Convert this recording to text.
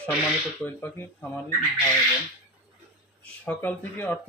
সম্মানিত কোয়েল পাখির খামারি ভাই বোন, সকাল থেকে অর্থাৎ।